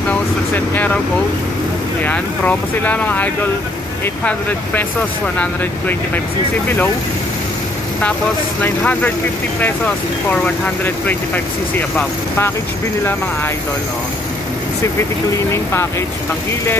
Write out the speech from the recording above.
No, Sunset Aero Gold. Ayan, promo sila mga idol, 800 pesos, 125cc below. Tapos 950 pesos for 125cc above. Package B nila mga idol, oh. CVT cleaning package, panggilid.